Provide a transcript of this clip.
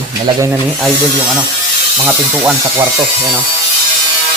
Nalagay na ni Idol yung ano, mga pintuan sa kwarto. Yan oh.